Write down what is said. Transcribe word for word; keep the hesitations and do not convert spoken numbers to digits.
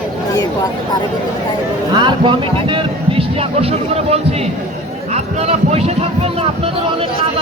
আর কমিটিদের দৃষ্টি আকর্ষণ করে বলছি, আপনারা বসে থাকবেন না, আপনাদের অনেক কাজ।